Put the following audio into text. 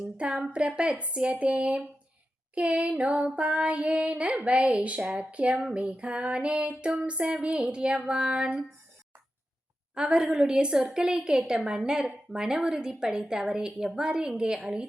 चिन्तां प्रपत्स्यते. கேனோபாயேன வை சக்யம் மிகானேத்தும் ச வீரியவான். அவர்களுடைய சொற்களை கேட்ட மன்னர் மன உறுதி படைத்து அவரை எவ்வாறு இங்கே